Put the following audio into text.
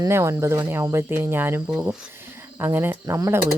9 മണിയാകുമ്പോഴത്തേനും ഞാനും പോകും. അങ്ങനെ നമ്മുടെ.